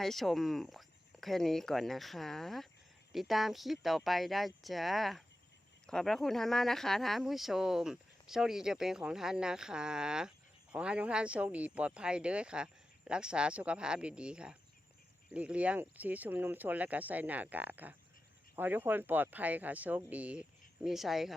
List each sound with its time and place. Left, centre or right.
0.0 s speech: centre